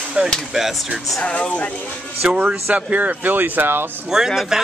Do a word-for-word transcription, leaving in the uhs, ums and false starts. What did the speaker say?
Oh, you bastards. Oh. So we're just up here at Philly's house. We're in the